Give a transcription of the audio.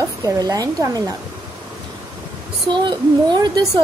of Kerala and Tamil Nadu. So more the